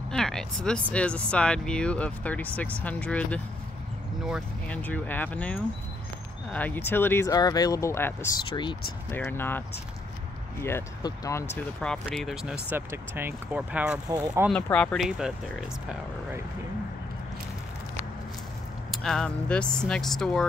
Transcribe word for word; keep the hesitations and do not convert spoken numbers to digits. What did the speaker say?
All right, so this is a side view of thirty-six hundred North Andrew Avenue. Uh, utilities are available at the street. They are not yet hooked onto the property. There's no septic tank or power pole on the property, but there is power right here. Um, this next door